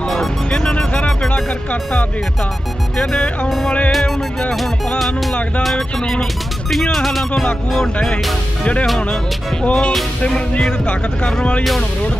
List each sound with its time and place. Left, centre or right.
0.0 s music: centre
0.5 s music: centre
0.9 s a sound: left
3.0 s speech: centre
3.4 s speech: centre
4.6 s music: centre
5.8 s speech: centre
9.7 s speech: left
11.2 s speech: centre